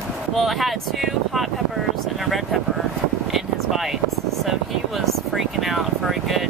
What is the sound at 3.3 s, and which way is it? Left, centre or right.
Vehicle, centre.